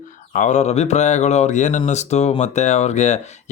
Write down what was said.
ಅವ್ರವ್ರ ಅಭಿಪ್ರಾಯಗಳು, ಅವ್ರಿಗೆ ಏನು ಅನ್ನಿಸ್ತು ಮತ್ತು ಅವ್ರಿಗೆ.